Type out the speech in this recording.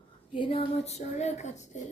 Yeni amaç sonra.